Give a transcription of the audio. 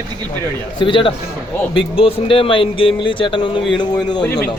പരിപാടിയാണ്. സിബി ചേട്ടാ, ബിഗ് ബോസിന്റെ മൈൻഡ് ഗെയിമിൽ ചേട്ടൻ ഒന്ന് വീണു പോയെന്ന് തോന്നുന്നുണ്ടോ?